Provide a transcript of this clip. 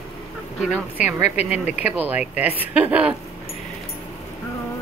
You don't see them ripping into kibble like this.